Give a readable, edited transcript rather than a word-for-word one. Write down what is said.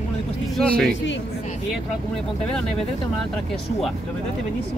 Uno di questi giorni? Sì. Dietro al comune di Pontevedra ne vedrete un'altra che è sua, lo vedrete benissimo.